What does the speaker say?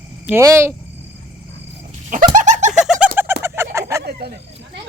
ಏಯ್.